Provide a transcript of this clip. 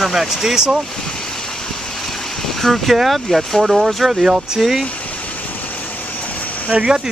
Duramax diesel. Crew cab, you got four doors there, the LT. Now you've got these